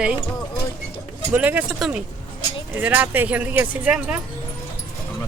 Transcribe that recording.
এই বলে গেছো তুমি? এই যে রাতে এখান থেকে গেছি যে আমরা।